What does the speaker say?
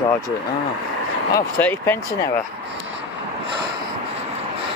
Charge it. Oh, 30 pence an hour.